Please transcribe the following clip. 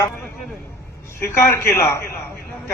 स्वीकार केला.